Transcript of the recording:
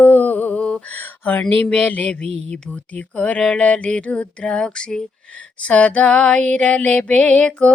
ಹಣಿ ಮೇಲೆ ವಿಭೂತಿ, ಕೊರಳಲ್ಲಿ ರುದ್ರಾಕ್ಷಿ ಸದಾ ಇರಲೇಬೇಕು.